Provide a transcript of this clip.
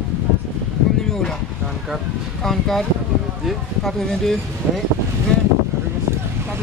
Ban m nimewo la. 44. 44. 82. 82. 20. 20. 87.